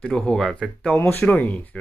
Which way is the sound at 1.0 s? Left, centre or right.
Left.